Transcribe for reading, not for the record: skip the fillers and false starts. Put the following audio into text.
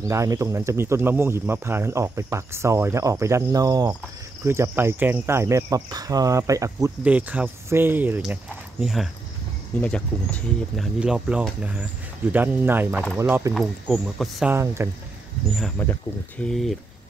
ได้ไหมตรงนั้นจะมีต้นมะม่วงหิมพานต์นั้นออกไปปากซอยนะออกไปด้านนอก เพื่อจะไปแกงใต้แม่ประภาไปอากุดเดคาเฟ่อะไรเงี้ยนี่ฮะ นี่มาจากกรุงเทพนะฮะนี่รอบๆนะฮะอยู่ด้านในหมายถึงว่ารอบเป็นวงกลมแล้วก็สร้างกัน นี่ฮะมาจากกรุงเทพ